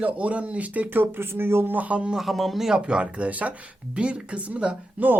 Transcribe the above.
Oranın işte köprüsünü, yolunu, hanını, hamamını yapıyor arkadaşlar. Bir kısmı da ne